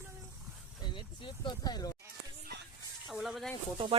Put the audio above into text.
ઓલા બધા ફોટો.